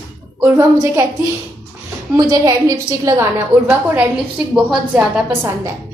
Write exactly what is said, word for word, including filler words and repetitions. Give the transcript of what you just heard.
उर्वा मुझे कहती मुझे रेड लिपस्टिक लगाना है। उर्वा को रेड लिपस्टिक बहुत ज़्यादा पसंद है।